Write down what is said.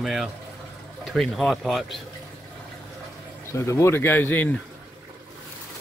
Our twin high pipes. So the water goes in.